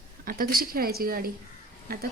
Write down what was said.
आता कशी खेळायची गाडी आता?